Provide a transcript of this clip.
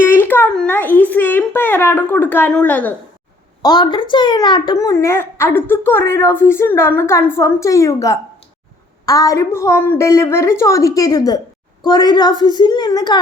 വീഡിയോയിൽ കാണുന്ന ഈ സെയിം പെയറാണ് കൊടുക്കാനുള്ളത്. ഓർഡർ ചെയ്യാനായിട്ട് മുന്നേ അടുത്ത് കൊറിയർ ഓഫീസ് ഉണ്ടോയെന്ന് കൺഫേം ചെയ്യുക. ആരും ഹോം ഡെലിവറി ചോദിക്കരുത്. കൊറിയർ ഓഫീസിൽ നിന്ന്.